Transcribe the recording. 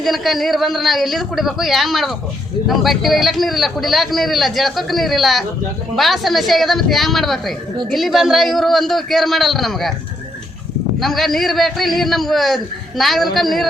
ದಿನಕ್ಕೆ ನೀರು ಬಂದ್ರೆ ನಾವು ಎಲ್ಲಿದ್ ಕುಡಿಬೇಕು, ಹ್ಯಾಂಗೆ ಮಾಡ್ಬೇಕು? ನಮ್ಮ ಬಟ್ಟೆ ಒಯ್ಲಕ್ಕೆ ನೀರಿಲ್ಲ, ಕುಡಿಲಾಕ ನೀರಿಲ್ಲ, ಜಳಕಕ್ಕೆ ನೀರಿಲ್ಲ, ಭಾಳ ಸಮಸ್ಯೆ ಆಗ್ಯದ. ಮತ್ತೆ ಹ್ಯಾಂಗೆ ಮಾಡ್ಬೇಕು ರೀ? ಇಲ್ಲಿ ಬಂದ್ರೆ ಇವರು ಒಂದು ಕೇರ್ ಮಾಡಲ್ರಿ ನಮ್ಗೆ. ನಮ್ಗೆ ನೀರು ಬೇಕ್ರಿ. ನೀರು ನಮ್ಗೆ 4 ದಿನಕ್ಕೆ ನೀರು.